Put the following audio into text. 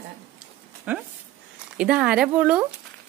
ഇതാരാ പോളു?